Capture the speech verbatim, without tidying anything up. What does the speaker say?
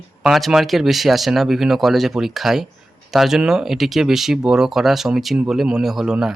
পাঁচ মার্কের বেশি আসে না বিভিন্ন কলেজে পরীক্ষায়, তার জন্য এটিকে বেশি বড় করা সমীচীন বলে মনে হলো না।